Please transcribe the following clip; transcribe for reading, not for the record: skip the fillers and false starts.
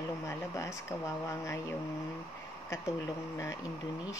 Lumalabas, kawawa nga yung katulong na Indonesia.